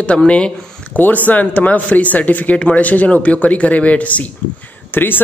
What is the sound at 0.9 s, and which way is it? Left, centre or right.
Speech, left.